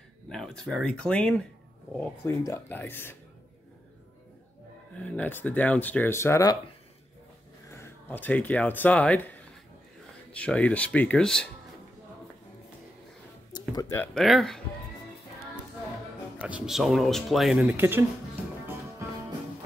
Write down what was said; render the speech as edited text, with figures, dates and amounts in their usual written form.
Now it's very clean, all cleaned up nice. And that's the downstairs setup. I'll take you outside, show you the speakers. Put that there. Got some Sonos playing in the kitchen.